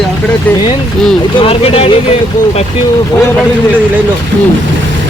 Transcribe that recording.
అక్కడైతే మార్కెట్ పత్తి. ఈ లైన్లో.